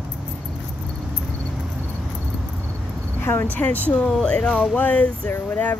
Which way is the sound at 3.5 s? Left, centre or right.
Left.